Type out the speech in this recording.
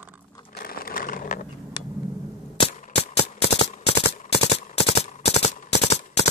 (no speech)